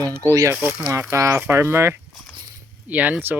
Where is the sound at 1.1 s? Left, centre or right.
Right.